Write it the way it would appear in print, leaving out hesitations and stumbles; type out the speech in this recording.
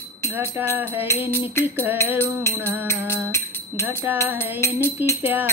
घटा है इनकी करुणा, घटा है इनकी प्यार।